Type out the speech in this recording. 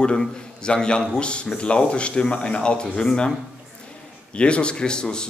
Sang Jan Hus mit lauter Stimme eine alte Hymne. Jesus Christus,